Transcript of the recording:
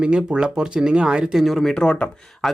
Pullup or chinning, 1500 metre ഓട്ടം.